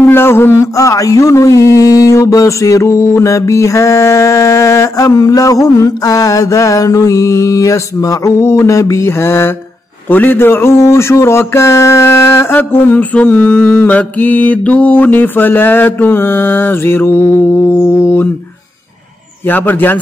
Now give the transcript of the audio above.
लहुम अअयुनुन युबसिरून बिहा अम लहुम आज़ानुन यसमऊन बिहा कुल इदऊ शुरकाअकुम सुम्मा कीदून फला तुंज़िरून। यहाँ पर ध्यान।